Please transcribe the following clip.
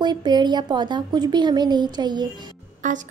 कोई पेड़ या पौधा कुछ भी हमें नहीं चाहिए। आज।